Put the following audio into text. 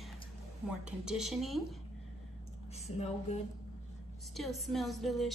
More conditioning. Smell good. Still smells delicious.